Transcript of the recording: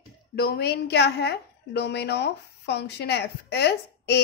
Domain क्या है? Domain of function f is a.